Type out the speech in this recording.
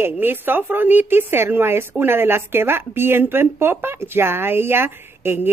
Mi Sophronitis cernua es una de las que va viento en popa. Ya ella en